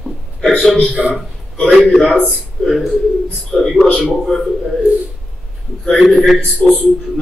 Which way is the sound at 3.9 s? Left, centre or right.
Centre.